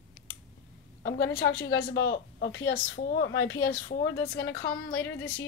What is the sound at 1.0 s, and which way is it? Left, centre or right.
A woman's voice, left.